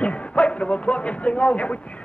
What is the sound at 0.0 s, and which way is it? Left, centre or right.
Speech, left.